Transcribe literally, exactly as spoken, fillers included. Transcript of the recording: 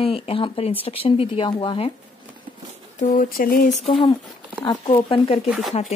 यहाँ पर इंस्ट्रक्शन भी दिया हुआ है। तो चलिए इसको हम आपको ओपन करके दिखाते हैं।